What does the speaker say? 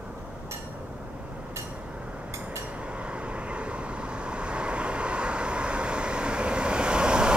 (no speech)